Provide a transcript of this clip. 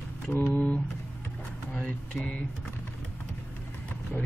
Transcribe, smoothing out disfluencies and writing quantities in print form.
To IT.